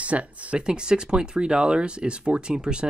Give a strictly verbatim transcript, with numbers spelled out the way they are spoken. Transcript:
Cents. I think six point three dollars is fourteen percent.